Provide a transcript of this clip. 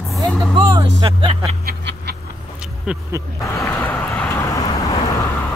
In the bush.